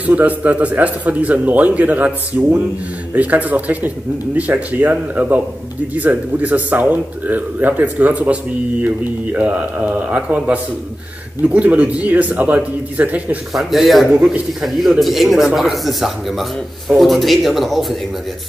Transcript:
So dass das erste von dieser neuen Generation, ich kann es das auch technisch nicht erklären, aber wo dieser Sound, ihr habt jetzt gehört, sowas wie Archon, was eine gute Melodie ist, aber dieser technische Quantensprung, wo wirklich die Kanäle oder Die Engländer haben Wahnsinnssachen gemacht. Und die treten ja immer noch auf in England jetzt.